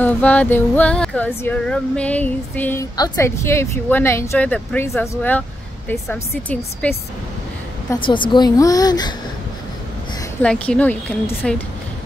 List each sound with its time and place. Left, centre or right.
0.0 s speech: centre
7.9 s speech: left
10.4 s speech: centre